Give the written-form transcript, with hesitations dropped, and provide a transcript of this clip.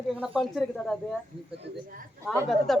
எங்கன்னா பளிச்சிருக்குதாடா அது? நான் பெத்த.